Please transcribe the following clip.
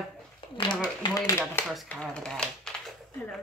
Never, Melina got the first card out of the bag. I know.